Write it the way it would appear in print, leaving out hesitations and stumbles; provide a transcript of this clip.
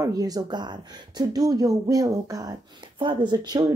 Warriors, oh God, to do your will, oh God. Father, the children.